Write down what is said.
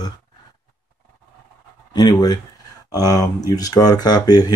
Anyway, you discard a copy of